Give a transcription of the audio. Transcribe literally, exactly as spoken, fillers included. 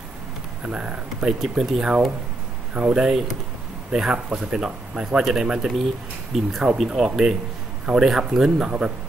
ອັນນ່າໃບເກັບເງິນທີ່ເຮົາເຮົາໄດ້ໄດ້ຮັບກໍຈະເປັນເນາະໝາຍຄວາມວ່າຈະໄດ້ມັນຈະມີບິນເຂົ້າບິນອອກເດ້ເຮົາໄດ້ຮັບເງິນເນາະເຮົາກໍ